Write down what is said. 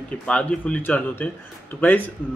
के बाद ही fully charge होते हैं। तो गाइस